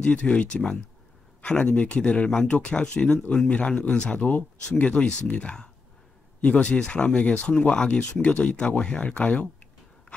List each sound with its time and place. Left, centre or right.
0.0 s speech: left